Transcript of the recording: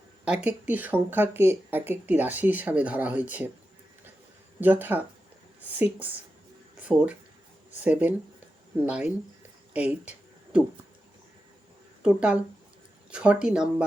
এক একটি সংখ্যাকে এক একটি রাশি হিসাবে ধরা হয়েছে, যথা 6, 4, 7, 9, 8, 2। টোটাল ছটি নাম্বার।